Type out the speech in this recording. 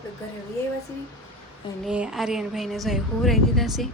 ઘરે વહી આવ્યા છીએ અને આર્યનભાઈને જો હુવરાઈ દીધા છે.